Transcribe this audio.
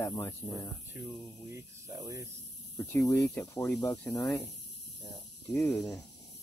That much now. For 2 weeks at least. For 2 weeks at 40 bucks a night? Yeah. Dude.